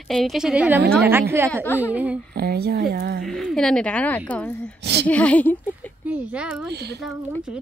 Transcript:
Cái xe đấy nó mới chỉ là cái khưa thôi. Ờ, dạ. Thế là người ta nói còn. Thì ra vẫn chỉ.